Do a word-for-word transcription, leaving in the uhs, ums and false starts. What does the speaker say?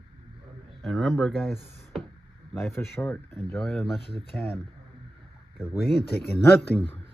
And remember, guys, life is short. Enjoy it as much as you can. 'Cause we ain't taking nothing.